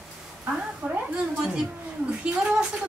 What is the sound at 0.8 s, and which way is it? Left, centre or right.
Speech, centre.